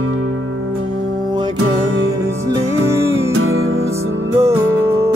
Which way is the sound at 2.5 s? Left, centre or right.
Centre.